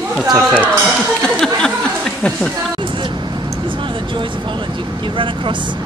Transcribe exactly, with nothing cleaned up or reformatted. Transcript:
That's okay. This is one of the joys of Holland. You, you run across.